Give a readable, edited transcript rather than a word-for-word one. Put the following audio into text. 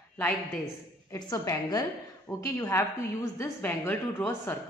Like this. It's a bangle. Okay, you have to use this bangle to draw circle.